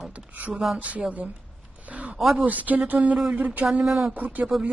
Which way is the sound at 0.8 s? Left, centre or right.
Right.